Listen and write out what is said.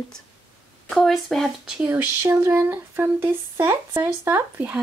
Of course, we have two children from this set. First up, we have